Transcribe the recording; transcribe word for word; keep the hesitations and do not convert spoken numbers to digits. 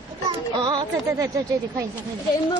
哦哦，在在在这这里看一下，看一下。